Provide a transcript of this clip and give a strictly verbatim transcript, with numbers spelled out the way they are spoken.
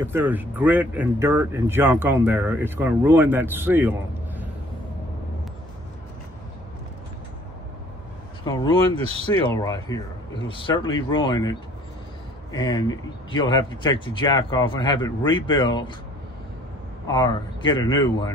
If there's grit and dirt and junk on there, it's gonna ruin that seal. It's gonna ruin the seal right here. It'll certainly ruin it, and you'll have to take the jack off and have it rebuilt or get a new one.